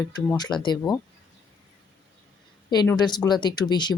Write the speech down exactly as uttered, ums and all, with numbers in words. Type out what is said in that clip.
একটু মশলা দেব। এই নুডলসগুলোতে একটু বেশি।